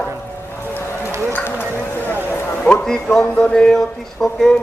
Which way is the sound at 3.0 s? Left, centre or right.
Centre.